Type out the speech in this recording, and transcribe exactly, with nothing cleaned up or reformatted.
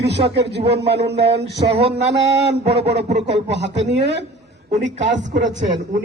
কৃষকের জীবন মান উন্নয়ন সহ নানান বড় বড় প্রকল্প হাতে নিয়ে উনি কাজ করেছেন। উনি।